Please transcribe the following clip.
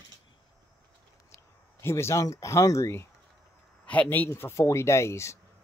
He was hungry, hadn't eaten for 40 days.